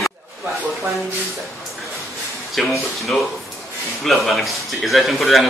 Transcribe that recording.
Okuba nga otwaniriza. Kino bulamu bwange ezira kye nkoleranga.